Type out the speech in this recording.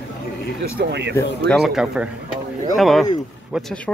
You just don't want your They'll look out for. Hello. What's this for?